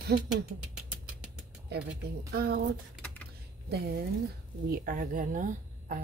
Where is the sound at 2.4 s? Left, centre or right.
Right.